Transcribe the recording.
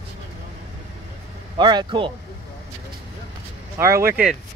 All right, cool. All right, wicked.